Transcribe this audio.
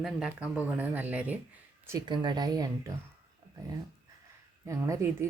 ഇന്ന് ഉണ്ടാക്കാൻ പോകുന്നത് നല്ലൊരു ചിക്കൻ കടായിയാണ് കേട്ടോ. അപ്പം ഞങ്ങളുടെ രീതി.